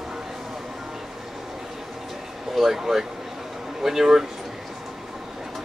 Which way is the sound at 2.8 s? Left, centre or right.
Centre.